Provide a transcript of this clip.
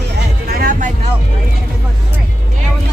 The edge, and I have my belt, right? And it goes straight. And I was